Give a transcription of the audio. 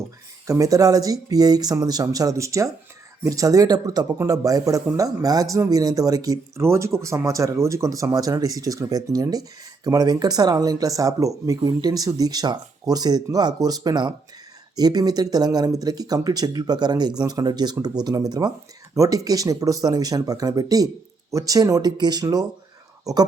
ఇక మెథడాలజీ, పిఐకి సంబంధించిన అంశాల దృష్ట్యా మీరు చదివేటప్పుడు తప్పకుండా భయపడకుండా మ్యాక్సిమం వీలైనంత వరకు రోజుకు ఒక సమాచారం, రోజు కొంత సమాచారం రిసీవ్ చేసుకునే ప్రయత్నం చేయండి. ఇక మన వెంకట్ sir online class యాప్లో మీకు ఇంటెన్సివ్ దీక్ష కోర్స్ ఏదైతుందో ఆ కోర్స్ పైన ఏపీ మిత్రకి, తెలంగాణ మిత్రకి కంప్లీట్ షెడ్యూల్ ప్రకారంగా ఎగ్జామ్స్ కండక్ట్ చేసుకుంటూ పోతున్నాం మిత్రమా. నోటిఫికేషన్ ఎప్పుడు వస్తుందనే విషయాన్ని పక్కన పెట్టి వచ్చే నోటిఫికేషన్లో ఒక